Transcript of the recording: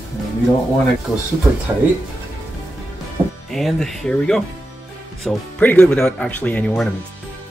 We don't want to go super tight. And here we go. So pretty good without actually any ornaments.